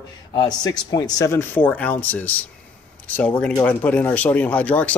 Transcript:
6.74 ounces. So we're going to go ahead and put in our sodium hydroxide.